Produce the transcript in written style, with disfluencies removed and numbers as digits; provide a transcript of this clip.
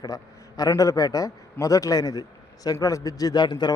ఇక్కడ అరండల్పేట మొదటి లైన్ ఇది. శంకరాల బ్రిడ్జి దాటిన తర్వాత.